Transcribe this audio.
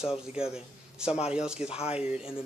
Themselves together. Somebody else gets hired, and then.